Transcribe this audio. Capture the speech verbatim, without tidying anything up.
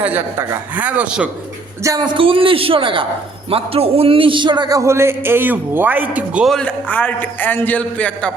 হাজার টাকা। হ্যাঁ দর্শক, জান আজকে উনিশশো টাকা, মাত্র উনিশশো টাকা হলে এই white gold art Angel পেয়ারটা।